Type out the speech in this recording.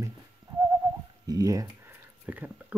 Yeah. Look up.